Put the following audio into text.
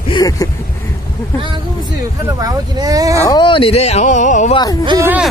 คือซื้อคาราบาวมากินแน่ เอา นี่เด้ เอา เอา เอาว่า